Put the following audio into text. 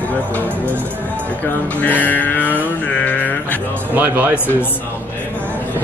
My vice is.